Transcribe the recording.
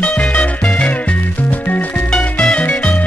(no speech)